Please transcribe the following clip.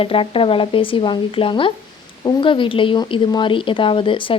டிராக்டரை விலை பேசி வாங்கிக்கலாங்க. உங்கள் வீட்லேயும் இது மாதிரி ஏதாவது.